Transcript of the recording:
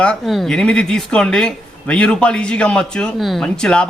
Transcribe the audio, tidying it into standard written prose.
ఎనిమిది తీసుకోండి, 1000 రూపాయలు ఈజీగా అమ్మచ్చు, మంచి లాభం.